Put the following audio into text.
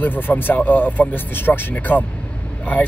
Delivered from this destruction to come. All right.